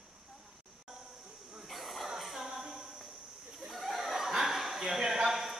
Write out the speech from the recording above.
ฮะเกี่ยวเพศนะครับ